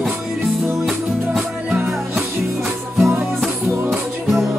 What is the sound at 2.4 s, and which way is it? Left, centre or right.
Music, right.